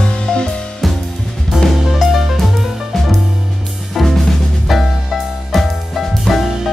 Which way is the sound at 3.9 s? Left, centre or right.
Centre.